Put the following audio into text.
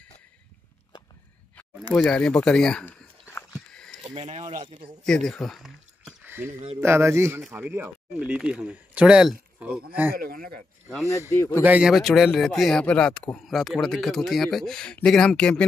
वो जा रही हैं बकरियां। ये देखो दादाजी मिली थी हमें चुड़ैल हैं। तो गाइस यहाँ पे चुड़ैल रहती है यहाँ पे रात को बड़ा दिक्कत होती है यहाँ पे, लेकिन हम कैंपिंग।